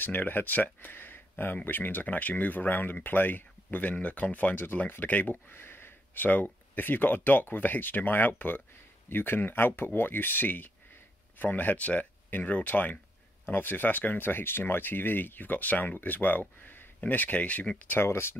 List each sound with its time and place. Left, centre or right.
0.0 s speech: left
17.9 s speech: left